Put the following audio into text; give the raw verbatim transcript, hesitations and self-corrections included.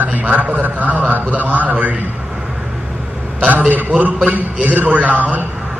தன்னை மறப்பதற்கான ஒரு அற்புதமான வழி. தன்னுடைய பொறுப்பை எதிர்கொள்ளாமல்.